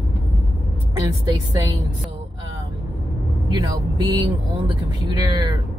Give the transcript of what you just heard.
And stay sane. So, you know, being on the computer